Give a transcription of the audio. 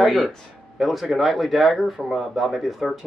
It looks like a knightly dagger from about maybe the 13th.